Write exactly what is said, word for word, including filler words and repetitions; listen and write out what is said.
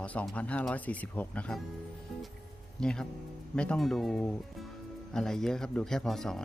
สองพันห้าร้อยสี่สิบหก นะครับ นี่ครับ ไม่ต้องดู อะไรเยอะครับ ดูแค่พศ.